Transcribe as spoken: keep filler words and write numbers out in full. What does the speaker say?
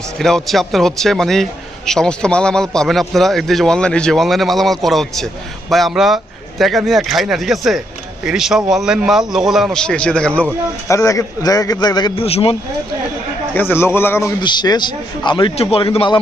এটা হচ্ছে আপনার হচ্ছে মানে সমস্ত মালামাল পাবেন আপনারা। এই যে অনলাইন, এই যে অনলাইনে মালামাল করা হচ্ছে ভাই, আমরা টাকা নিয়ে খাই না, ঠিক আছে? এটি সব অনলাইন মাল, লোগো লাগানো শেষ। এই দেখেন লোগো, আরে দেখেন, জ্যাকেট জ্যাকেট দিল সুমন, ঠিক আছে? লোগো লাগানো কিন্তু শেষ। আমরা একটু পরে কিন্তু মালামাল।